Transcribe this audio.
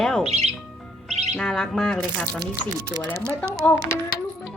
ว น่ารักมากเลยค่ะ ตอนนี้4ตัวแล้วไม่ต้องออกมาลูกไม่ต้อง